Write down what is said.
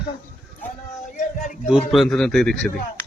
दूरपर्यंत नेते रिक्षा ती.